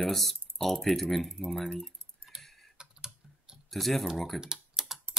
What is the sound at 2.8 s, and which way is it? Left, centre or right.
Typing, right.